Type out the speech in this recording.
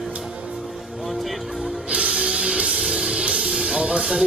On va saluer.